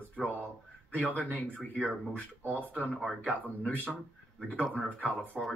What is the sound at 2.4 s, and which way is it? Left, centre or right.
Speech, right.